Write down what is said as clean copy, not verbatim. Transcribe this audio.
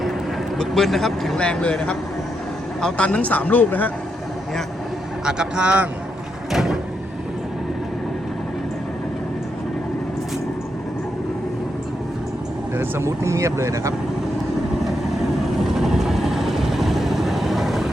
บึกบึนนะครับ แข็งแรงเลยนะครับ เอาตันทั้ง 3 ลูกนะฮะเนี่ย อากลับทาง เดิน smooth เงียบเลยนะครับ